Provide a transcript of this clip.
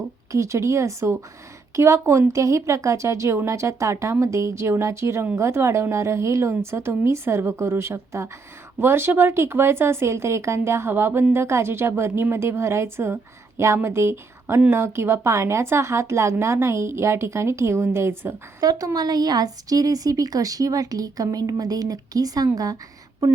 खिचडी असो किंवा कोणत्याही प्रकारच्या जेवणाच्या ताटामध्ये जेवणाची रंगत वाढवणारं हे लोणचं तुम्ही सर्व करू शकता. वर्षभर टिकवायचं असेल तर एखाद्या हवाबंद काचेच्या बरणीमध्ये भरायचं, यामध्ये अन्न किंवा पाण्याचा हात लागणार नाही या ठिकाणी ठेवून द्यायचं. तर तुम्हाला ही आजची रेसिपी कशी वाटली कमेंटमध्ये नक्की सांगा.